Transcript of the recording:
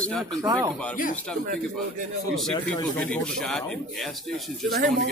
Stop and think about it. You stop and think about it. You see people getting shot in gas stations just going to get.